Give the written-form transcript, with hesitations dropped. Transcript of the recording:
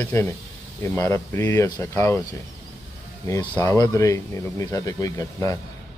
છે ને એ મારા પ્રિય સખાઓ છે ને એ સાવધ રહી ને એ લોકોની સાથે કોઈ ઘટના.